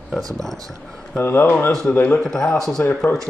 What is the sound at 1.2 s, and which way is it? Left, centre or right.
A man's voice, left.